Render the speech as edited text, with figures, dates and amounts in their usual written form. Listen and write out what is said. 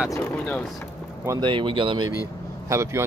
So who knows? One day we're gonna maybe have a P1.